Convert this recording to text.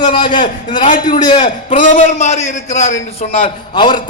இந்த நாட்டினுடைய பிரதமர் மாறி இருக்கிறார் என்று சொன்னால் அவர்.